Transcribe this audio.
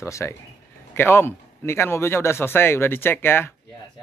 Selesai. Oke Om, ini kan mobilnya udah selesai, udah dicek ya. Ya, siap.